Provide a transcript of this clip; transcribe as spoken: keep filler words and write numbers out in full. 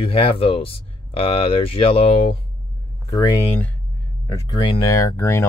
You have those. Uh, there's yellow, green, there's green there, green.